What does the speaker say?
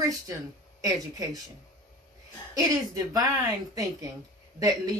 Christian education. It is divine thinking that leads.